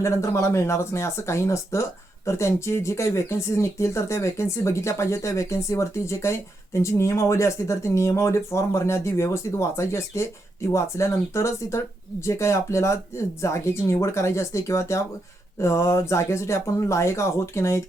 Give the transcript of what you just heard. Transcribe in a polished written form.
म्हणल्यानंतर मला मिळणारच नाही असं काही नसतं. तर त्यांची जी काही वॅकन्सीज निघतील तर त्या वॅकन्सी बघितल्या पाहिजे. त्या वॅकन्सीवरती जे काही त्यांची नियमावली असते तर ती नियमावली फॉर्म भरण्याआधी व्यवस्थित वाचायची असते. ती वाचल्यानंतरच तिथं जे काही आपल्याला जागेची निवड करायची असते किंवा त्या जागेसाठी आपण लायक आहोत की नाही.